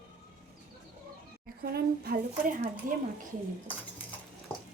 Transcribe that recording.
এখন আমি ভালো করে হাত দিয়ে মাখিয়ে নেব।